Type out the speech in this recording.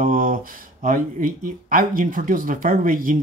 I introduced the very in